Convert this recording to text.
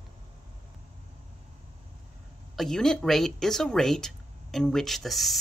A unit rate is a rate in which the